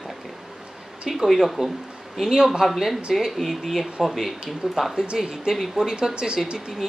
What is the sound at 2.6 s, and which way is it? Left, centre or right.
Speech, centre.